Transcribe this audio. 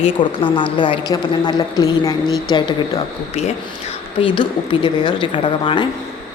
കൊടുക്കുന്നത് നല്ലതായിരിക്കും. അപ്പം നല്ല ക്ലീൻ ആൻഡ് നീറ്റായിട്ട് കിട്ടും ആ കുപ്പിയെ. അപ്പോൾ ഇത് ഉപ്പിന്റെ വേറൊരു ഘടകമാണ്.